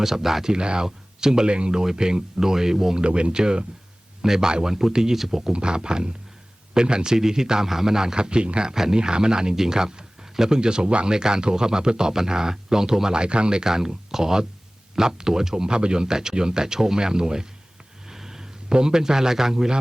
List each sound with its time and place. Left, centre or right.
0.0 s speech: centre
0.5 s speech: right
1.5 s speech: right
1.7 s speech: centre
3.0 s speech: right
5.1 s speech: centre
5.4 s speech: right
8.7 s speech: centre
9.0 s speech: right
13.2 s speech: right
13.7 s speech: centre
18.1 s a sound: centre
18.7 s speech: right